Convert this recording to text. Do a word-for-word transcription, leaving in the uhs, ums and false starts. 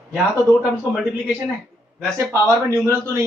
यहाँ तो दो टर्म्स का मल्टीप्लीकेशन है, वैसे पावर में न्यूमरल तो नहीं।